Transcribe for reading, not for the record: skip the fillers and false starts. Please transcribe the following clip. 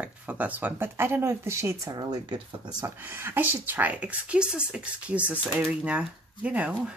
For this one, but I don't know if the shades are really good for this one. I should try. Excuses, excuses, Iryna, you know.